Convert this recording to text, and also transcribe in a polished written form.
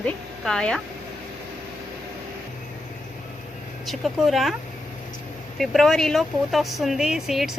కాయ. చుక్కకూర ఫిబ్రవరిలో పూత వస్తుంది, సీడ్స్.